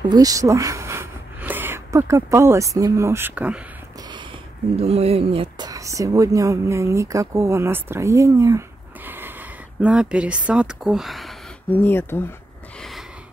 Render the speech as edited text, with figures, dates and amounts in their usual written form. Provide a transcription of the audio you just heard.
Вышла, покопалась немножко. Думаю, нет, сегодня у меня никакого настроения на пересадку нету.